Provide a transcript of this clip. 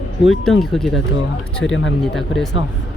월등히 거기가 더 저렴합니다. 그래서